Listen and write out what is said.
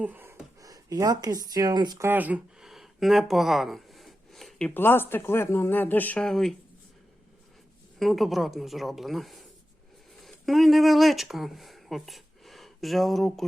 Якість, я вам скажу, непогана. І пластик, видно, не дешевий. Ну, добротно зроблено. Ну і невеличка. От взяв руку.